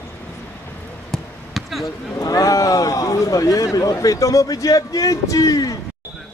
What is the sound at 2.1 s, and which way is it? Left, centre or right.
Speech, left.